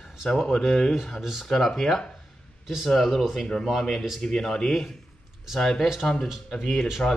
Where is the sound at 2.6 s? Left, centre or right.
Centre.